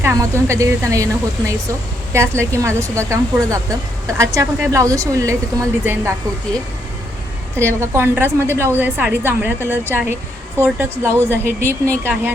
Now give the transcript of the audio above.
कामातून कधी कधी त्यांना येणं होत नाही. सो ते असलं की माझंसुद्धा काम पुढं जातं. तर आजच्या आपण काही ब्लाउजेस शिवलेले आहे, ते तुम्हाला डिझाईन दाखवते. तर हे बघा, कॉन्ट्रास्टमध्ये ब्लाऊज आहे, साडी जांभळ्या कलरची आहे, 4 टक्स ब्लाऊज आहे, डीप नेक आहे.